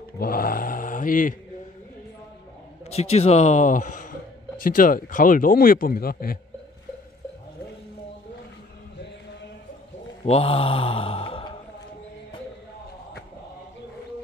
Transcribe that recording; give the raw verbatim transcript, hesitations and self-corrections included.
와, 이 직지사 진짜 가을 너무 예쁩니다. 예. 와.